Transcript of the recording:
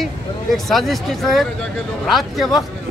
एक साजिश के तहत रात के वक्त।